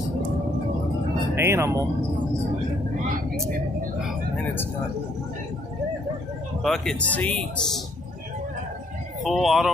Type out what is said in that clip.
Animal. And it's got bucket seats, full auto.